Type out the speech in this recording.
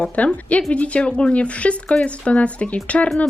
Potem. Jak widzicie, ogólnie wszystko jest w tonacji takiej czarno.